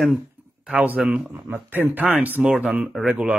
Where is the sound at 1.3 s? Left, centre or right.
Right.